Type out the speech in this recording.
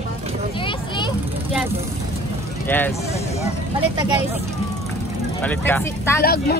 Seriously? Yes. Yes. Palit na, guys. Palit ka. Tag.